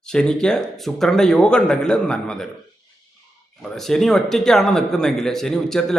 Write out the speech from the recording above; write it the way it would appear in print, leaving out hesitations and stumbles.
ശനിക്ക് ശുക്രന്റെ യോഗം ഉണ്ടെങ്കിൽ നന്മ തരും. അത് ശനി ഒറ്റയ്ക്കാണ് നിൽക്കുന്നതെങ്കിൽ, ശനി ഉച്ചത്തിൽ.